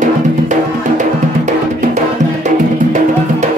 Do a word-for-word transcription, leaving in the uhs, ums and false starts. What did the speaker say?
(no speech)